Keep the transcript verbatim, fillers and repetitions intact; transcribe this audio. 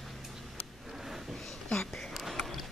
Yep.